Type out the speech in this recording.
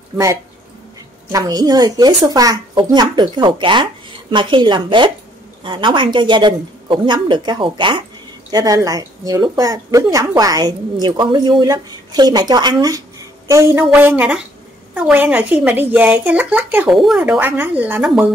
Mệt nằm nghỉ ngơi ghế sofa cũng ngắm được cái hồ cá, mà khi làm bếp nấu ăn cho gia đình cũng ngắm được cái hồ cá. Cho nên là nhiều lúc đứng ngắm hoài, nhiều con nó vui lắm. Khi mà cho ăn á, cái nó quen rồi đó, nó quen rồi, khi mà đi về cái lắc lắc cái hũ đồ ăn á là nó mừng.